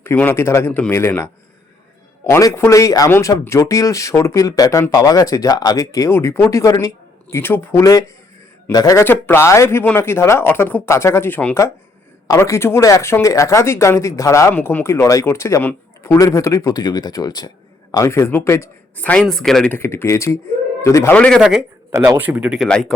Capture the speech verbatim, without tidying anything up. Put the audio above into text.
Fibonacci ধারা কিন্তু মেলে না। অনেক ফুলেই এমন সব জটিল সর্পিল প্যাটার্ন পাওয়া গেছে যা আগে কেউ রিপোর্টই করেনি। কিছু ফুলে দেখা গেছে প্রায় ফিবোনাকি ধারা, অর্থাৎ খুব কাছাকাছি সংখ্যা। আবার কিছু ফুলে একসঙ্গে একাধিক গাণিতিক ধারা মুখোমুখি লড়াই করছে, যেমন ফুলের ভেতরেই প্রতিযোগিতা চলছে। আমি Facebook page science gallery থেকে এটি পেয়েছি। যদি ভালো লেগে থাকে তাহলে অবশ্যই ভিডিওটিকে লাইক।